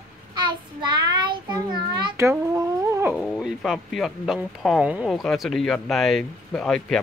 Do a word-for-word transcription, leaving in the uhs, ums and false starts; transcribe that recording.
អាស្វាយទៅអត់ ចុះអូយប៉ាពីអត់ដឹងផងអូក៏ស្ដីអត់ដែរឲ្យប្រាប់។